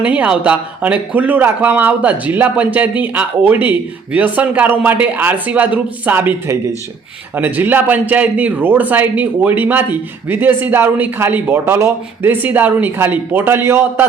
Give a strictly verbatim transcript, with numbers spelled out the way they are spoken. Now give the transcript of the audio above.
નહીં આવતા અને ખુલ્લું રાખવામાં આવતા જિલ્લા પંચાયતની આ ઓરડી વ્યસનકારો માટે આશીર્વાદરૂપ સાબિત થઈ ગઈ છે. અને જિલ્લા પંચાયતની રોડ સાઈડની ઓરડીમાંથી વિદેશી દારૂની ખાલી બોટલો, દેશી દારૂની ખાલી પોટલીઓ.